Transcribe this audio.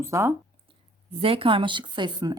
Z karmaşık sayısının